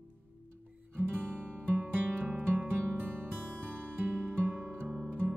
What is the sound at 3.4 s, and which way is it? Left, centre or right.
Music, right.